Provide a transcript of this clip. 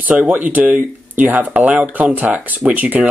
So what you do, you have allowed contacts, which you can